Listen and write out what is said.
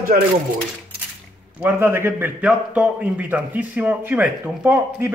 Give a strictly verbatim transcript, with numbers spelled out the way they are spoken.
Assaggiare con voi. Guardate che bel piatto, invitantissimo. Ci metto un po' di